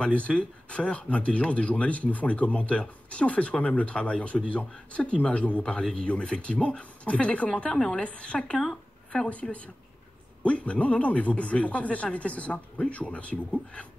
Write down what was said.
Laisser faire l'intelligence des journalistes qui nous font les commentaires. Si on fait soi-même le travail en se disant, cette image dont vous parlez, Guillaume, effectivement... On fait des commentaires, mais on laisse chacun faire aussi le sien. Oui, mais non, mais vous pouvez... C'est pourquoi vous êtes invité ce soir. Oui, je vous remercie beaucoup.